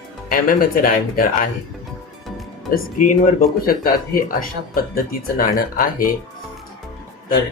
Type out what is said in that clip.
mm याचं diameter आहे. तर स्क्रीनवर बघू शकतात, हे अशा पद्धतीचं नाणं आहे. तर.